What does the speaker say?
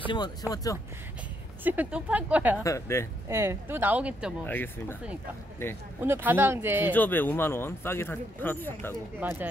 심었죠? 지금 또 팔 거야. 네. 네, 또 나오겠죠 뭐. 알겠습니다. 컸으니까. 네. 오늘 바다황제. 두 접에 5만원 싸게 팔아주셨다고. 맞아요.